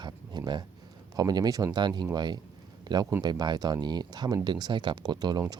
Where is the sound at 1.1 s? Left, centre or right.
Right.